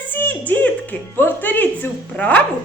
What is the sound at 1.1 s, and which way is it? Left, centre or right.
Music, left.